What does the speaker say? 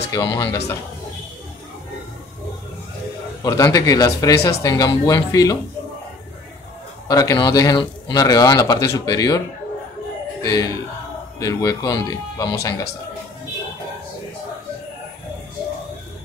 Que vamos a engastar. Importante que las fresas tengan buen filo para que no nos dejen una rebaba en la parte superior del hueco donde vamos a engastar.